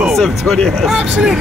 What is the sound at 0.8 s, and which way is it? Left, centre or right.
Speech, centre.